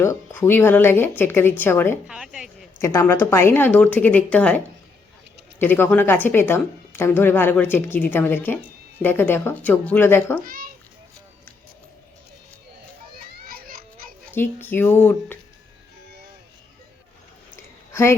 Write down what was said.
খুবই ভালো লাগে, চেটকাতে ইচ্ছা করে, কিন্তু আমরা তো পাই না, দূর থেকে দেখতে হয়। যদি কখনো কাছে পেতাম তা আমি ধরে ভালো করে চেটকিয়ে দিতাম এদেরকে। দেখো দেখো চোখগুলো দেখো, কি কিউট হয়ে।